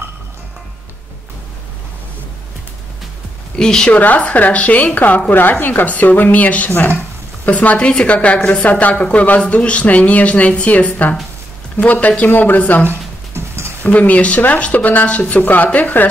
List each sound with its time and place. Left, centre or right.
3.5 s a woman's voice: centre
3.9 s speech: left
7.7 s a woman's voice: left